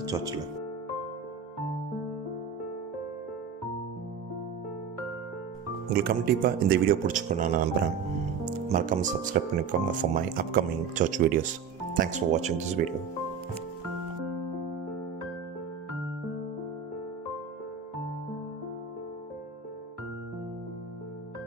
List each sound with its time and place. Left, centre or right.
0.1 s speech: centre
5.9 s speech: centre
8.6 s speech: centre